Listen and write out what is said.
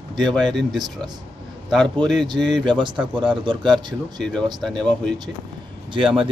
They were in distress. তারপরে যে ব্যবস্থা করার দরকার ছিল সেই ব্যবস্থা নেওয়া হয়েছে। যে আমাদের।